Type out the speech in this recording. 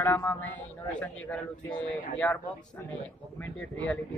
શાળામાં મેં ઇનોવેશન જે કરેલું છે, વીઆર બોક્સ અને ઓગમેન્ટેડ રિયાલિટી.